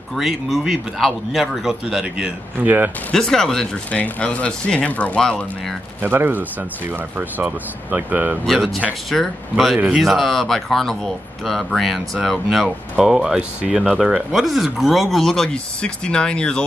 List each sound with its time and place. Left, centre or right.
0.1 s speech: centre
2.6 s speech: right
3.1 s speech: centre
5.9 s speech: right
8.5 s speech: centre
9.8 s speech: centre
10.0 s speech: centre